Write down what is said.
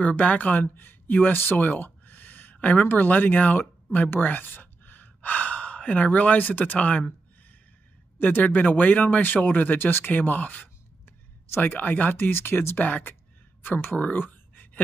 We were back on U.S. soil. I remember letting out my breath, and I realized at the time that there'd been a weight on my shoulder that just came off. It's like, I got these kids back from Peru.